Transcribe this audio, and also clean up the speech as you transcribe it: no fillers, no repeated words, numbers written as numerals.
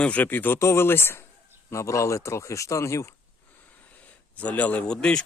Ми вже підготовились, набрали трохи штангів, заляли водичку.